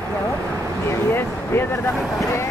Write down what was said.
10, 10, ¿verdad?